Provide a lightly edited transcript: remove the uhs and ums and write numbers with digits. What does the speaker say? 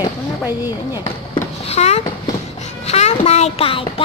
Con hát bài gì nữa nhỉ? Hát bài cải.